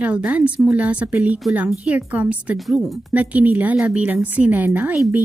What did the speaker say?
Dance mula sa pelikulang Here Comes the Groom na kinilala bilang si Nenay.